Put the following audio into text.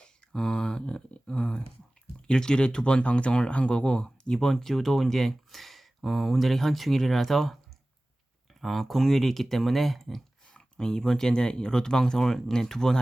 일주일에 두 번 방송을 한 거고, 이번 주도 이제 오늘이 현충일이라서 공휴일이 있기 때문에 이번 주에 이제 로또 방송을 두 번.